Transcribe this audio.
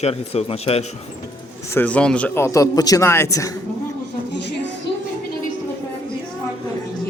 Черги, це означає, що сезон вже от-от починається. Програму запрошує суперфіналістів проекту X-Factor.